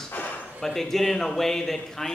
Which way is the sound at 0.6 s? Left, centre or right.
Centre.